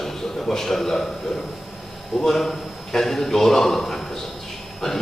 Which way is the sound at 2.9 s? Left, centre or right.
Centre.